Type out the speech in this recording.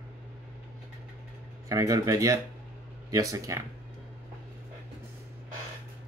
Can I go to bed yet? Yes, I can.